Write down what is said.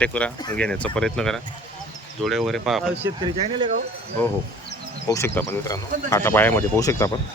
करा, घेण्याचा प्रयत्न करा. जोडे वगैरे पहा आपण. शेतकरी चॅनल आहे का हो? हो, पाहू शकता आपण मित्रांनो, आता पायामध्ये पाहू शकता आपण.